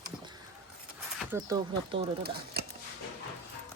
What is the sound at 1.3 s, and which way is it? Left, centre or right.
Speech, centre.